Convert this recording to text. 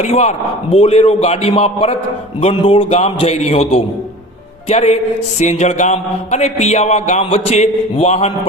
પરિવાર બોલેરો ગાડીમાં પરત ગંઢોળ ગામ જઈ રહ્યો હતો, ત્યારે સેંજળ ગામ અને પિયાવા ગામ વચ્ચે વાહન.